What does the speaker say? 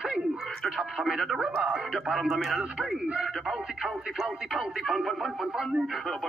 Things. The tops are made of the rubber, the bottoms are made of the springs. The bouncy, trouncy, flouncy, pouncy, fun, fun, fun, fun, fun. But